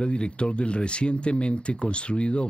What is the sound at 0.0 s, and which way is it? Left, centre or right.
Speech, left.